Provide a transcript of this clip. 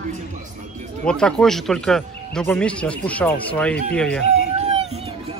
Вот такой же, только в другом месте распушал свои перья.